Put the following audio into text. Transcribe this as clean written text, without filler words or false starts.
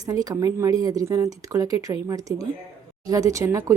Comment ಮಾಡಿ, ಅದರಿಂದ ನಾನು ತಿದ್ಕೊಳ್ಳೋಕ್ಕೆ ಟ್ರೈ ಮಾಡ್ತೀನಿ. ಈಗ ಅದು ಚೆನ್ನಾಗಿ.